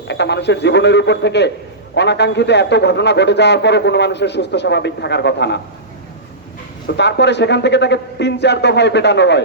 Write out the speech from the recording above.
একটা মানুষের জীবনের উপর থেকে অনাকাঙ্ক্ষিত এত ঘটনা ঘটে যাওয়ার পরও কোনো মানুষের সুস্থ স্বাভাবিক থাকার কথা না। তো তারপরে সেখান থেকে তাকে 3-4 দফায় পেটানো হয়।